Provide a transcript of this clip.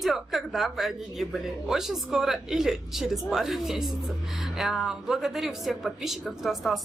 Когда бы они ни были. Очень скоро или через пару месяцев. Благодарю всех подписчиков, кто остался.